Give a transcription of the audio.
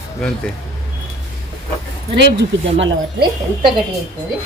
అంతే. రేపు చూపిద్దాం మళ్ళీ వాటిని ఎంత గట్టిగా అవుతుంది.